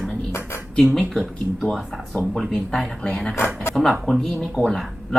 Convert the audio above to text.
นั่นเอง จึงไม่เกิดกลิ่นตัวสะสมบริเวณใต้รักแร้นะครับสำหรับคนที่ไม่โกนล่ะเร